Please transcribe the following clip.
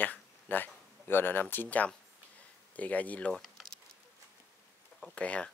Đây, GN5 900 dây ga zin luôn. Ok ha.